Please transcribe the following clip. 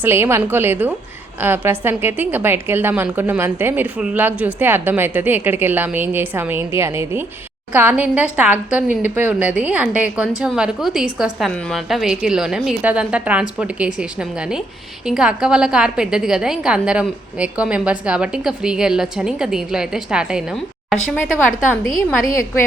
అసలు ఏం అనుకోలేదు. ప్రస్తుతానికైతే ఇంకా బయటకు వెళ్దాం అనుకున్నాం అంతే. మీరు ఫుల్ వ్లాగ్ చూస్తే అర్థమవుతుంది ఎక్కడికి వెళ్ళాం, ఏం చేసాం, ఏంటి అనేది. కార్ నిండా స్టాక్తో నిండిపోయి ఉన్నది. అంటే కొంచెం వరకు తీసుకొస్తాను అనమాట వెహికల్లోనే, మిగతాదంతా ట్రాన్స్పోర్ట్కి వేసేసినాం. కానీ ఇంకా అక్క వాళ్ళ కార్ పెద్దది కదా, ఇంకా అందరం ఎక్కువ మెంబర్స్ కాబట్టి ఇంకా ఫ్రీగా వెళ్ళొచ్చని ఇంకా దీంట్లో అయితే స్టార్ట్ అయినాం. వర్షం అయితే పడుతుంది, మరీ ఎక్కువ.